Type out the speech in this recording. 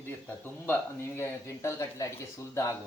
ಇರ್ತದೆ. ತುಂಬ ನಿಮಗೆ ಕ್ವಿಂಟಲ್ ಗಟ್ಟಲೆ ಅಡಿಕೆ ಸುಲ್ದಾಗುವ.